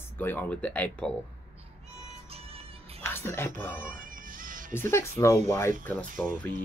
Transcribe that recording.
Going on with the apple. What's that apple? Is it like Snow White kind of story?